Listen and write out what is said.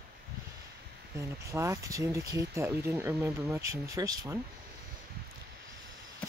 Then a plaque to indicate that we didn't remember much from the first one.